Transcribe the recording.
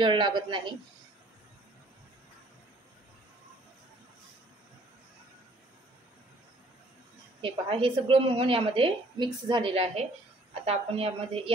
जळ लागत नाही. हे पहा, हे सगळं मोहन यामध्ये मिक्स झालेलं आहे. आता आपण यामध्ये